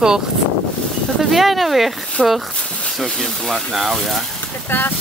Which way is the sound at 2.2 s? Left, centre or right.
Centre.